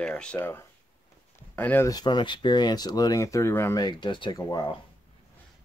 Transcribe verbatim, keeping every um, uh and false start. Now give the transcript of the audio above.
There, so I know this from experience that loading a thirty round mag does take a while.